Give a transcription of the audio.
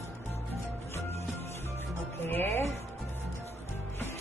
Oke.